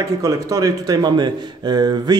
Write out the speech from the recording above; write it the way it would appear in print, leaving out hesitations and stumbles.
Takie kolektory, tutaj mamy wyjście.